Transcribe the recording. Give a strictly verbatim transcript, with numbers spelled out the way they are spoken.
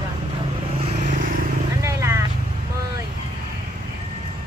Ở đây là mười.